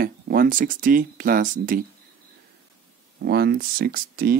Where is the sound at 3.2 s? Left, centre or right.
Right.